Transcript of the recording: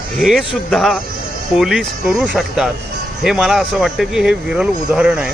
हे सुद्धा पोलीस करू शकतात, हे मला असं वाटतं की हे विरल उदाहरण आहे.